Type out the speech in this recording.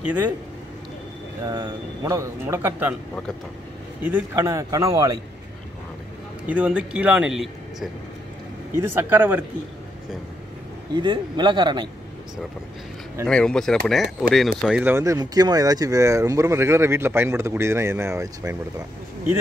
இது முடக்கத்தான். முடக்கத்தான். இது கணவாழை. இது வந்து கீழாநெல்லி. சரி. இது சக்கரவர்த்தி. சரி. இது மிளகரணை. சிறப்புண்ணே. அண்ணே ரொம்ப சிறப்புண்ணே. ஒரே நிமிஷம், இதில் வந்து முக்கியமாக ஏதாச்சும் ரொம்ப ரொம்ப ரெகுலராக வீட்டில் பயன்படுத்தக்கூடியதுன்னா என்ன வச்சு பயன்படுத்தலாம்? இது.